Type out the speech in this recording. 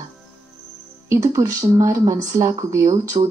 ഇത് പുരുഷന്മാര് മനസ്സിലാക്കുകയോ.